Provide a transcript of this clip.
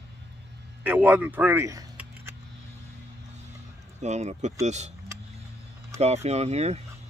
It wasn't pretty. So I'm going to put this coffee on here.